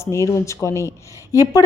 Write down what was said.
నీరు ఉంచుకొని ఇప్పుడు.